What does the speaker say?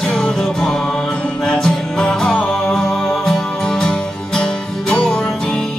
You're the one that's in my heart. For me.